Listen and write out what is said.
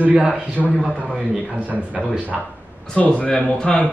取りが非常に良かったかのように感じたんですが、どうでした？そうですね、もう短